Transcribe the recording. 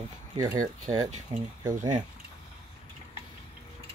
You'll hear it catch when it goes in.